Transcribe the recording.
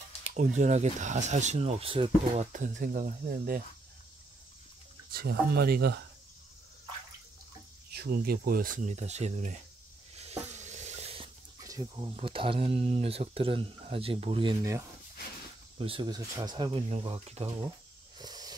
온전하게 다 살 수는 없을 것 같은 생각을 했는데 지금 한 마리가 죽은 게 보였습니다, 제 눈에. 그리고 뭐 다른 녀석들은 아직 모르겠네요. 물속에서 잘 살고 있는 것 같기도 하고.